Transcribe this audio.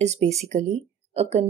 is basically a